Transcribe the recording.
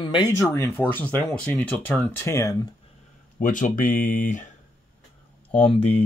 Major reinforcements, they won't see any till turn 10, which will be on the